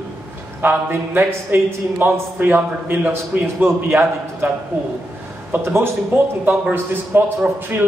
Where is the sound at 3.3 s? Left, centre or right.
Right.